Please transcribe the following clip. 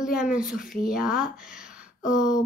Jam Sofia.